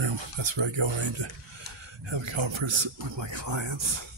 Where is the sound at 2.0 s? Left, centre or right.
Right.